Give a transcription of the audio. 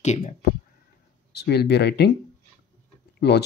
K-map. So we'll be writing logic.